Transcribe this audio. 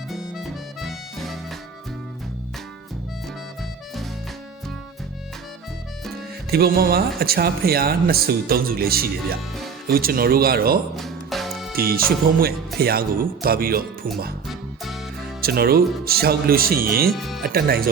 ဒီပုံမှာအခြားဖျားနှစ်စုသုံးစုလေးရှိတယ်ဗျ။အခုကျွန်တော်တို့ကတော့ဒီရွှေဖုံးပွင့်ဖျားကိုသွားပြီးတော့ဖူးမှာကျွန်တော်တို့ရောက်လို့ရှိရင်အတက်နိုင်ဆုံး။